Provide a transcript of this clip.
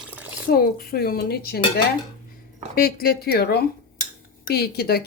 Soğuk suyumun içinde bekletiyorum. 1-2 dakika.